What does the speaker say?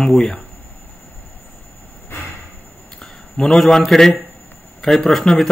थांबवूया. मनोज वानखेडे, काही प्रश्न?